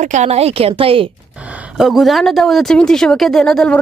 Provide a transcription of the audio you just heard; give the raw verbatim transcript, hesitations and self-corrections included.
Markaana ay keentay. Guud ahaana daawada tabintii shabakadeena Dalmar.